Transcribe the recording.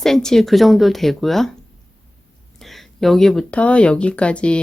4cm 그 정도 되고요. 여기부터 여기까지.